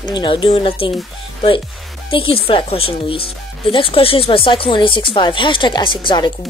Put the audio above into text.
you know, doing nothing. But thank you for that question, Luis. The next question is by Cyclone865, hashtag AskXotic.